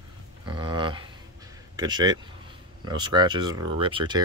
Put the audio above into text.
Good shape. No scratches or rips or tears.